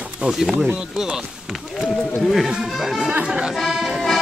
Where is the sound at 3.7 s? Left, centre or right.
Centre.